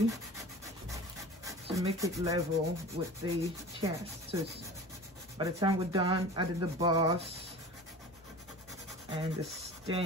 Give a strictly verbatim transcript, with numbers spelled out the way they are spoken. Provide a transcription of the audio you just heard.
To make it level with the chest. So by the time we're done, adding the bust and the stem.